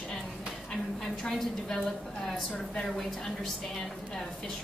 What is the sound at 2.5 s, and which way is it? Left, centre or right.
Speech, centre.